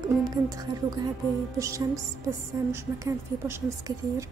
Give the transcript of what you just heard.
ممكن تخرجها بالشمس، بس مش مكان فيه شمس كثير.